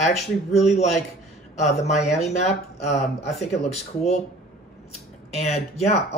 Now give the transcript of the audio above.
I actually really like the Miami map. I think it looks cool. And yeah,